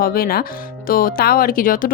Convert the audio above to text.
হবে না, তো তাও আর কি যতটুকু।